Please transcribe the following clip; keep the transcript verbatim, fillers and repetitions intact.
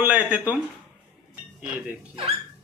रहे थे तुम? ये देखिए।